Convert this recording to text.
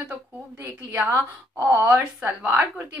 तो खूब देख लिया और सलवार कुर्ती।